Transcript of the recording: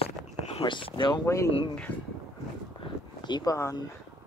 We're still waiting. Keep on.